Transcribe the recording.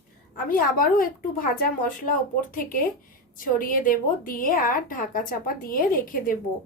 আমি আবারও একটু ভাজা মশলা ওপর থেকে ছড়িয়ে দেব, দিয়ে আর ঢাকা চাপা দিয়ে রেখে দেব।